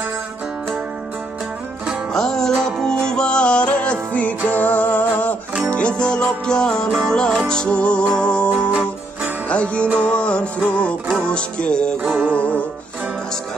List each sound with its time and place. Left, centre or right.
2.1 s music: centre
8.5 s music: right
9.5 s music: left